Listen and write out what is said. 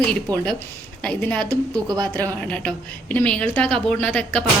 ഇരിപ്പുണ്ട്. ഇതിനകത്തും തൂക്കുപാത്രമാണ് കേട്ടോ. പിന്നെ മേളത്തെ ആ കബോർഡിനകത്തൊക്കെ.